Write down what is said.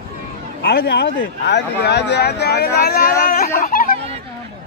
आवे दे, आवे दे। आवे दे, आवे दे, आवे दे, आवे दे।